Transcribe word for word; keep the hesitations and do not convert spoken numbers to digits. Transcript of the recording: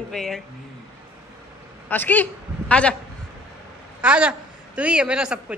पे है। आस्की आजा आजा, तू ही है मेरा सब कुछ।